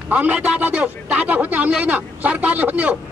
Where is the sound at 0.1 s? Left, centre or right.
Centre.